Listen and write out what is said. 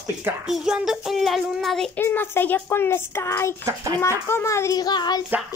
Y yo ando en la luna de el más allá con la Sky y Marco Madrigal.